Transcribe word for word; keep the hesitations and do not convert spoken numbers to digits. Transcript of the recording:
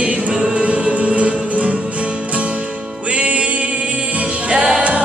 Moved. We shall.